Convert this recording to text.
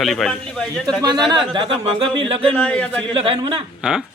झाली पाहिजे. इथंच बांधा ना जागा, मागं बी लगन शिल्लक आहे ना म्हणा. हां.